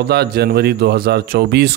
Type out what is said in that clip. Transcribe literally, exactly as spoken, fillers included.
चौदह जनवरी दो हज़ार चौबीस।